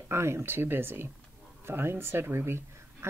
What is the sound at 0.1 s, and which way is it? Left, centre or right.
Speech, right.